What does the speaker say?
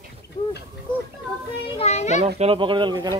चलो चलो पकड़ो चल के चलो।